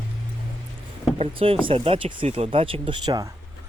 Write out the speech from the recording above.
Працює все, датчик світла, датчик доща.